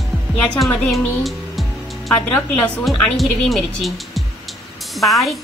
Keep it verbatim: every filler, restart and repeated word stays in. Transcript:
याच्यामध्ये मी अद्रक, लसूण आणि हिरवी मिरची बारीक.